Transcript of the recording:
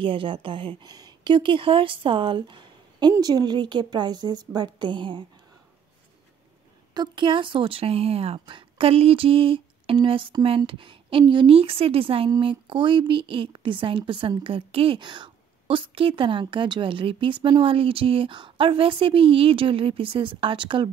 दिया जाता है, क्योंकि हर साल इन ज्वेलरी के प्राइसेस बढ़ते हैं। तो क्या सोच रहे हैं आप? कर लीजिए investment. In unique से डिज़ाइन में कोई भी एक डिज़ाइन पसंद करके उसके तरह का ज्वेलरी पीस बनवा लीजिए। और वैसे भी ये ज्वेलरी पीसेस आजकल।